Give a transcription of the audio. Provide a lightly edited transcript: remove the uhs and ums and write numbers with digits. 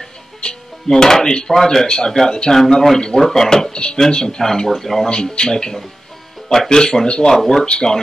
You know, a lot of these projects, I've got the time not only to work on them, but to spend some time working on them and making them. Like this one, there's a lot of work's gone